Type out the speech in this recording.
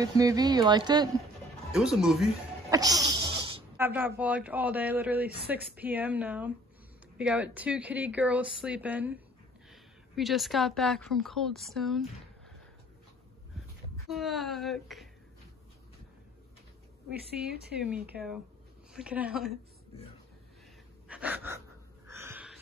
Movie, you liked it? It was a movie. I've not vlogged all day, literally 6 p.m. now. We got two kitty girls sleeping. We just got back from Cold Stone. Look. We see you too, Miko. Look at Alice. Yeah.